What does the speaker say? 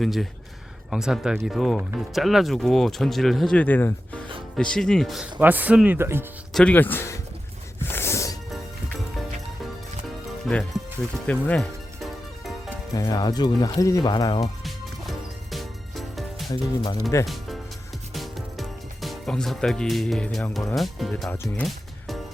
이제 왕산딸기도 이제 잘라주고 전지를 해줘야 되는 시즌이 왔습니다. 저리가. 네, 그렇기 때문에 네, 아주 그냥 할 일이 많아요. 할 일이 많은데 왕산딸기에 대한 거는 이제 나중에.